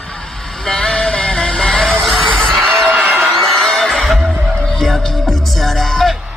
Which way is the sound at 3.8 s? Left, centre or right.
Centre.